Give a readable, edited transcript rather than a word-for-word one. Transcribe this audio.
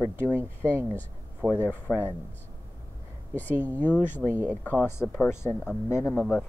For doing things for their friends. You see, usually it costs a person a minimum of